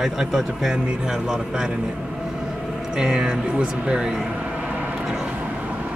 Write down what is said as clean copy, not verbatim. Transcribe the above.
I thought Japan meat had a lot of fat in it, and it wasn't very, you know,